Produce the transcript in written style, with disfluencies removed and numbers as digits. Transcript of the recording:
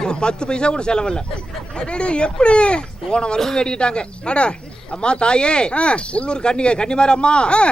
10 பைசா கூட செலவில்லை. எப்படி? போன வருஷம் வேண்டிக்கிட்டாங்க. அம்மா தாயே, உள்ளூர் கன்னிமார் அம்மா.